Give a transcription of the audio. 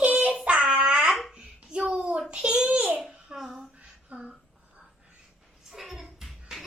ที่สามอยู่ที่หอ